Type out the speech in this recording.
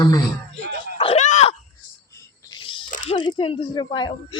अरे, अरे, दुसरे पाय.